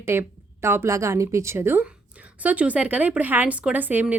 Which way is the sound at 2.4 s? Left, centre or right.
Centre.